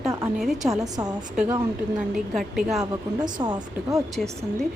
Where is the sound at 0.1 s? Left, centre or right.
Centre.